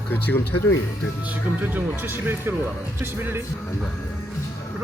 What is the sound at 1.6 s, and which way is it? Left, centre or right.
Speech, right.